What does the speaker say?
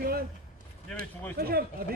얘 왜 죽어 있어?